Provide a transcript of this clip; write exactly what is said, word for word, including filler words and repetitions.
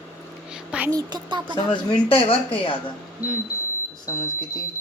पाणी इतकं तापण. समज मिनिट आहे बरं काही आता. हम्म. समज किती?